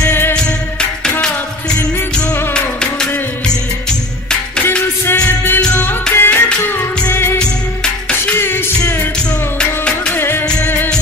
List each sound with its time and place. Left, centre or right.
0.0 s music: left
0.3 s music: centre
2.5 s music: centre
5.0 s music: left
7.3 s music: centre
8.4 s music: left
9.6 s music: centre
10.1 s music: left